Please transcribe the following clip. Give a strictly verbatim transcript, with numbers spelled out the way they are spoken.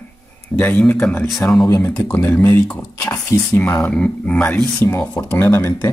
De ahí me canalizaron obviamente con el médico, chafísima, malísimo afortunadamente.